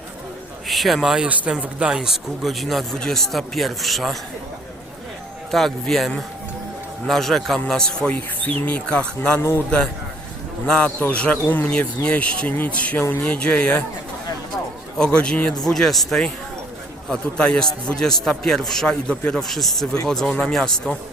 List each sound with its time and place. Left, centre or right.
0.7 s speech: centre
1.3 s speech: centre
5.5 s speech: centre
14.9 s speech: centre